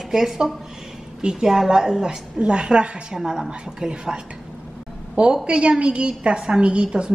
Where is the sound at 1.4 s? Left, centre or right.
Centre.